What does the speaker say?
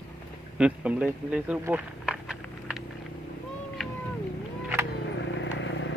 កំលេស្រួល។